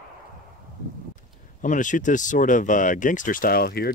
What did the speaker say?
I'm going to shoot this sort of gangster style here.